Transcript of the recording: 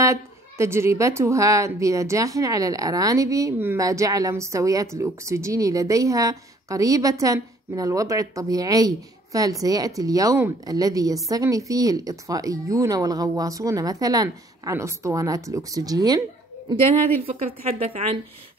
تجربتها بنجاح على الأرانب، مما جعل مستويات الأكسجين لديها قريبة من الوضع الطبيعي. فهل سيأتي اليوم الذي يستغني فيه الإطفائيون والغواصون مثلا عن أسطوانات الأكسجين؟ إذن هذه الفقرة تتحدث عن